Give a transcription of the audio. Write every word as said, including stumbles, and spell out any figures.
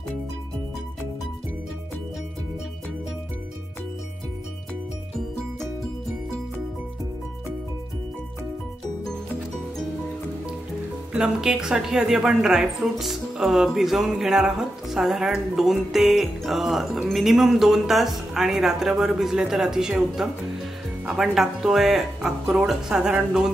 Plum केकसाठी आधी आपण dry fruits भिजवून घेणार आहोत, साधारण दोन ते मिनिमम दोन तास आणि रात्रभर भिजले तर अतिशय उत्तम. आपण टाकतोय अक्रोड साधारण दोन.